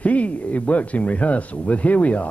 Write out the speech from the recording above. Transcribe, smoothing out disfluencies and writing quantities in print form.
It worked in rehearsal, but here we are.